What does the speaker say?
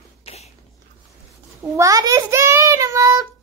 What is the animal?